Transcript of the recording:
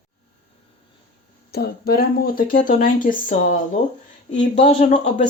Так, беремо таке тоненьке сало і бажано, аби